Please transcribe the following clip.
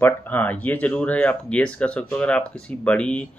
but हाँ, ये ज़रूर है आप गेस कर सकते हो, अगर आप किसी बड़ी